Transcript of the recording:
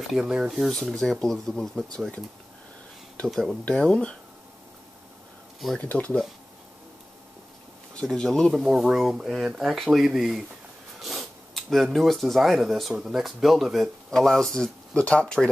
In there, and here's an example of the movement, so I can tilt that one down, or I can tilt it up. So it gives you a little bit more room, and actually the newest design of this, or the next build of it, allows the top tray to